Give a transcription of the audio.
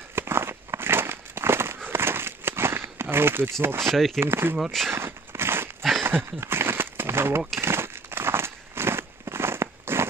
I hope it's not shaking too much as I walk.